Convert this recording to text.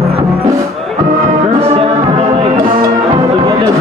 First down for the Lynx. Begin to